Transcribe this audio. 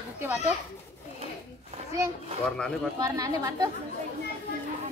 Oke, batuh. Sing. Warnane batuh. Warnane batuh.